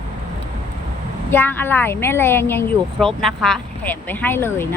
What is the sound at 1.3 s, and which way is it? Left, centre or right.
Speech, centre.